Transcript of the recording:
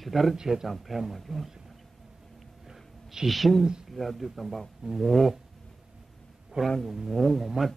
ཇི་ལྟར་བྱས་ཀྱང་ཕན་མ་བྱུང་ཟེར་བ་རེད། ཇི་བཞིན་ལབ་དུས་ཙམ་པ་ངོ་བོ། ཁོ་རང་གི་ངོ་བོ་ངོ་མ།